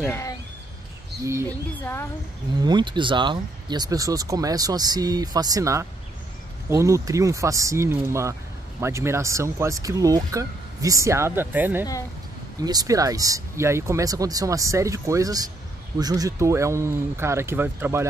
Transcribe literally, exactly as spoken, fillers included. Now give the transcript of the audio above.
É. E bem bizarro. Muito bizarro. E as pessoas começam a se fascinar ou nutrir um fascínio, uma, uma admiração quase que louca, viciada até, né? É. Em espirais. E aí começa a acontecer uma série de coisas. O Junji Ito é um cara que vai trabalhar.